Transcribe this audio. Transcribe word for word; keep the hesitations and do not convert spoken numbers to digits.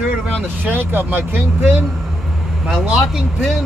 It around the shank of my kingpin. My locking pin.